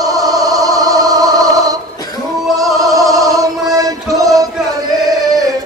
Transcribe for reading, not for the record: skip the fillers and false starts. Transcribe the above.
हुआ मैं ठोकरे।